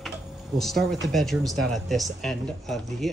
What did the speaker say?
We'll start with the bedrooms down at this end of the